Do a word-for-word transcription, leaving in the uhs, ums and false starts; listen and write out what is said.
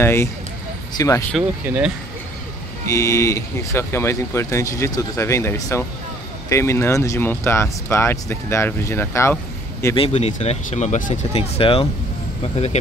Aí se machuque, né? E isso aqui é o mais importante de tudo, tá vendo? Eles estão terminando de montar as partes daqui da árvore de Natal. E é bem bonito, né? Chama bastante atenção. Uma coisa que é